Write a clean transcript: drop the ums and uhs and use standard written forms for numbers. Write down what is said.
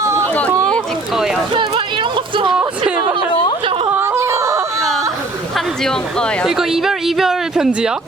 이거 이예지 거요. 제발 이런 것 좀. 제발. 한지원 거요. 이거 이별 편지야?